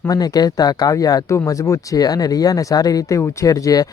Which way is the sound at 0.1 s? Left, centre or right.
Left.